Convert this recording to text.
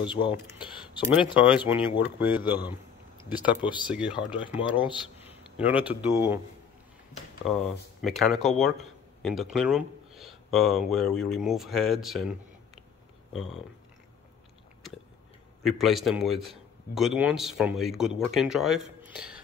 As well. So many times when you work with this type of Seagate hard drive models, in order to do mechanical work in the clean room, where we remove heads and replace them with good ones from a good working drive,